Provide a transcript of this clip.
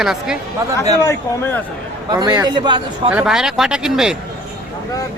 আজকে ভাই কমে আছে। কমে আছে। তাহলে ভাইরা কয়টা কিনবে?